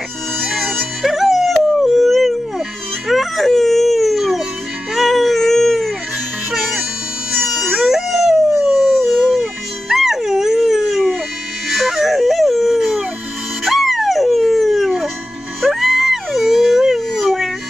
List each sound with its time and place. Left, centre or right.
0.4 s music: centre
3.1 s baby cry: centre
6.5 s music: centre
7.2 s dog: centre
13.7 s music: centre
15.6 s dog: centre